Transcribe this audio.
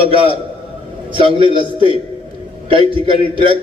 गार चांगले रस्ते, काही ठिकाणी ट्रॅक.